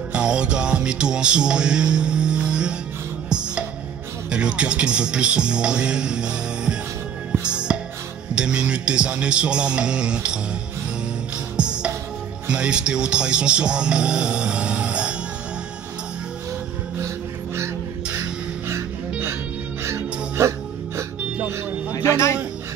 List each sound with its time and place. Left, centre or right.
0.1 s music: centre
4.3 s speech: centre
7.5 s music: centre
8.4 s speech: centre
11.5 s music: centre
12.4 s speech: centre
19.8 s music: right
21.9 s music: left